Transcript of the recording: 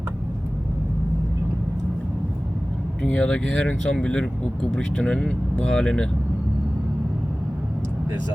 Dünyadaki her insan bilir bu Gubrist Tüneli'nin bu halini.